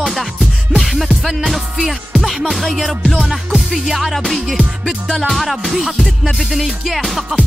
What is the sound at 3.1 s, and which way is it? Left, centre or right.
Music, right.